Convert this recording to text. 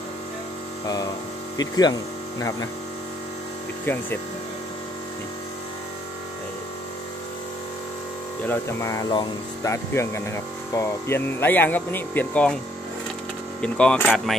ปิดเครื่องนะครับนะ ปิดเครื่องเสร็จ นี่ เดี๋ยวเราจะมาลองสตาร์ทเครื่องกันนะครับ ก็เปลี่ยนหลายอย่างครับวันนี้เปลี่ยนกรองอากาศใหม่